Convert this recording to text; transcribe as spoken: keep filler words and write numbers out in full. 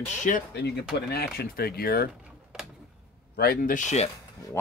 Ship, and you can put an action figure right in the ship.